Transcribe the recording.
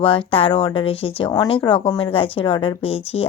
তারও অর্ডার এসেছে। অনেক রকমের গাছের অর্ডার পেয়েছি।